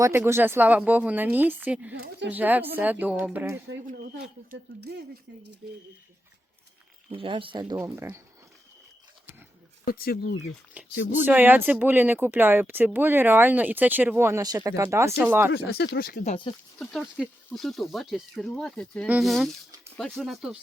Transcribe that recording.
Котик уже, слава Богу, на місці. Вже все добре. Вона все тут дивиться і дивиться. Вже все добре. Цибулю. Цибулю Все, я цибулі не купляю. Цибулі реально, і це червона ще така, да, салатна. А це трошки, да, це трошки отут, бачиш, сирувати, це Мгм. Бач, вона товста.